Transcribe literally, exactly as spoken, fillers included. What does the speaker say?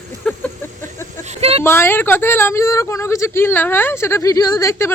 মায়ের কথা হলো আমি যদি ধরো কোনো কিছু কিনলাম, হ্যাঁ, সেটা ভিডিওতে দেখতে।